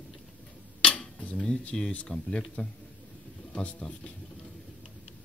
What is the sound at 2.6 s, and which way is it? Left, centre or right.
Speech, left.